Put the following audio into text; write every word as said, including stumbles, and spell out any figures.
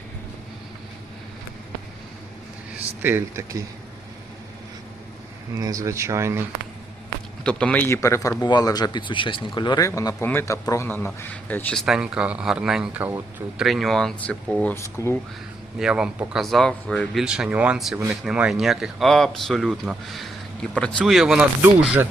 Стиль такий незвичайний. Тобто ми її перефарбували вже під сучасні кольори, вона помита, прогнана, е, чистенька, гарненька. От три нюанси по склу я вам показав. Е, Більше нюансів у них немає ніяких абсолютно. І працює вона дуже.